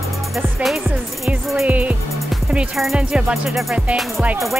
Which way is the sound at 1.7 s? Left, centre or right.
Right.